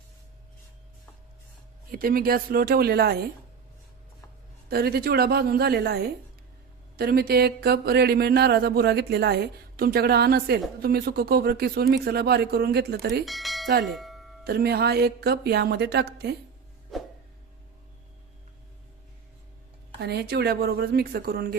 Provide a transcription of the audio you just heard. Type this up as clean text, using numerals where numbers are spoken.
इथे मी gas slow ठेवलेला आहे. तर इथे चिवडा भाजून झालेला आहे. तर मी ते 1 कप रेडीमेड नारळाचा बुरा घेतलेला आहे. तुमच्याकडे हा नसेल तर तुम्ही सुकं खोबरं किसून मिक्सरला बारीक करून घेतलं तरी चालेल. तर मी हा 1 कप यामध्ये टाकते आणि हे चिवड्याबरोबरच मिक्स करून घे.